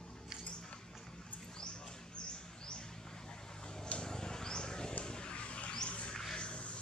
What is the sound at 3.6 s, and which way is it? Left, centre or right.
Vehicle, left.